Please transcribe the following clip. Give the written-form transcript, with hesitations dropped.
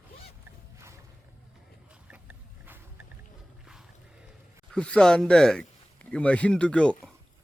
흡사한데 이거 뭐 힌두교.